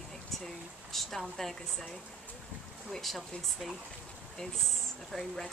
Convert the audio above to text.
To Starnbergersee, which obviously is a very red